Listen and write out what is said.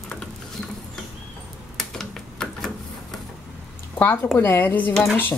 4 colheres e vai mexendo.